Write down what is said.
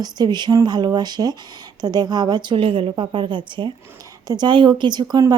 বসতে ভীষণ ভালোবাসে। তো দেখো আবার চলে গেল পাপার কাছে। তো যাই হোক, কিছুক্ষণ।